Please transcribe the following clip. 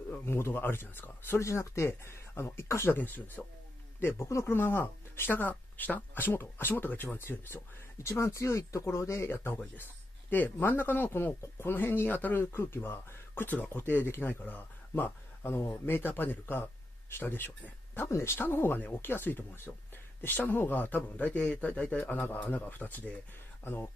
モードがあるじゃないですか。それじゃなくて、一箇所だけにするんですよ。で、僕の車は、下が、下足元が一番強いんですよ。一番強いところでやった方がいいです。で、真ん中のこの辺に当たる空気は、靴が固定できないから、まあ、メーターパネルか下でしょうね。多分ね、下の方がね、置きやすいと思うんですよ。で、下の方が多分大体穴が2つで、